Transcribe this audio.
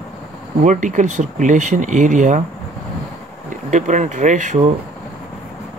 Vertical circulation area, different ratio.